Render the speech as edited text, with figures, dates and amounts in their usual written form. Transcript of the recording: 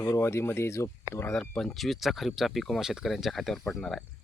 फेब्रुवारीमध्ये जो 2025चा खरीपचा पीक विमा शेतकऱ्यांच्या खात्यावर पडणार आहे.